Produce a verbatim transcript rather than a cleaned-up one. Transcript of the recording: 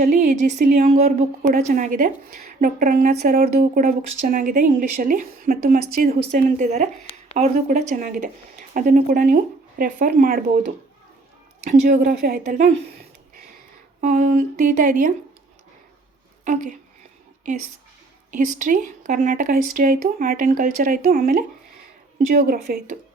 G C Liang ಅವ್ರ book ಕೂಡ ಚೆನ್ನಾಗಿದೆ. ಡಾಕ್ಟರ್ ರಂಗನಾಥ್ ಸರ್ ಅವ್ರದ್ದು ಕೂಡ ಬುಕ್ಸ್ ಚೆನ್ನಾಗಿದೆ ಇಂಗ್ಲೀಷಲ್ಲಿ. ಮತ್ತು ಮಸ್ಜಿದ್ ಹುಸೇನ್ ಅಂತಿದ್ದಾರೆ, ಅವ್ರದ್ದು ಕೂಡ ಚೆನ್ನಾಗಿದೆ. ಅದನ್ನು ಕೂಡ ನೀವು ರೆಫರ್ ಮಾಡ್ಬೋದು. ಜಿಯೋಗ್ರಫಿ ಆಯ್ತಲ್ವಾ? ತಿಳಿತಾ ಇದೆಯಾ? Okay, yes. History, Karnataka history ಆಯಿತು, art and culture ಆಯಿತು, ಆಮೇಲೆ ಜಿಯೋಗ್ರಫಿ ಆಯಿತು.